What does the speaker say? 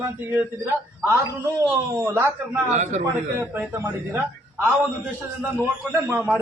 ಅಂತ ಹೇಳ್ತಿದ್ದೀರಾ. ಆದ್ರೂ ಲಾಕರ್ನ ಮಾಡಕ್ಕೆ ಪ್ರಯತ್ನ ಮಾಡಿದ್ದೀರಾ. ಆ ಒಂದು ಉದ್ದೇಶದಿಂದ ನೋಡ್ಕೊಂಡೆ.